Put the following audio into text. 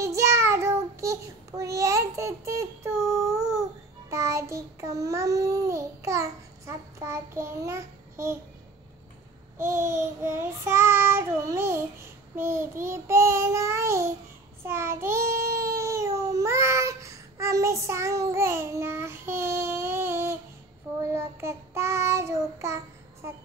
जारों की पूरी तू दादी का मम्मी का सबका कहना है। एक सारों में मेरी बहन आई, सारी उम्र हमें संग रहना है। फूलों का तारों का।